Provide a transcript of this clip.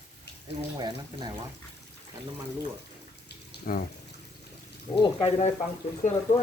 ไอ้วงแหวนนั่นไปไหนวะ อันน้ำมันรั่ว อ้าว โอ้ใกล้จะได้ฟังเสียงเครื่องแล้วตัว